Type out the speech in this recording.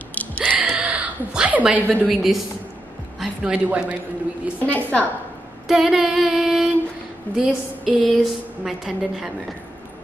Why am I even doing this? I have no idea why am I even doing this. Next up, ta-da! This is my tendon hammer.